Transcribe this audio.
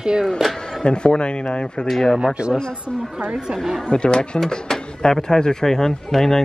Cute. And $4.99 for the market list. Has some cards in it. With directions. Appetizer tray, hun. 99